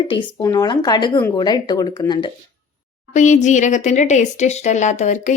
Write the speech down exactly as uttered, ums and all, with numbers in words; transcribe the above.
ടീസ്പൂണോളം കടുകും കൂടെ ഇട്ട് കൊടുക്കുന്നുണ്ട്. അപ്പോൾ ഈ ജീരകത്തിന്റെ ടേസ്റ്റ് ഇഷ്ടമല്ലാത്തവർക്ക്.